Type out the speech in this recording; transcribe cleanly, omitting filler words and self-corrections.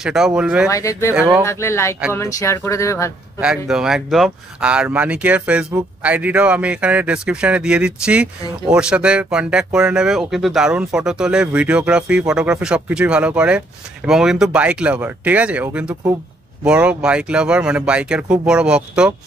সেটাও বলবে। সবাই দেখবে, ভালো লাগলে like comment share করে দেবে ভালো। একদম একদম। আর মানিকের ফেসবুক আইডিটাও আমি এখানে ডেসক্রিপশনে দিয়ে দিচ্ছি, ওর সাথে কন্ট্যাক্ট করে নেবে। ও কিন্তু দারুণ ফটো তোলে, ভিডিওগ্রাফি ফটোগ্রাফি সবকিছুই ভালো করে, এবং ও কিন্তু বাইক লাভার, ঠিক আছে? ও কিন্তু খুব বড় বাইক লাভার, মানে বাইকের খুব বড় ভক্ত।